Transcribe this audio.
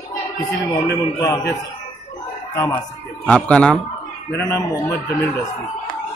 किसी भी मामले में उनको आगे काम आ सके। आपका नाम? मेरा नाम मोहम्मद जमील रज़वी।